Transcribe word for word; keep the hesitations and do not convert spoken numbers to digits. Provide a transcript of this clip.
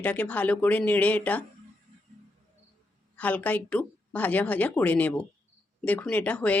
এটাকে ভালো করে নেড়ে এটা হালকা একটু ভাজা ভাজা করে নেব। দেখুন, এটা হয়ে।